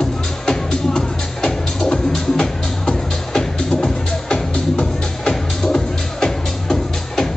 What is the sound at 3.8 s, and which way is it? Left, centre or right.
Music, left.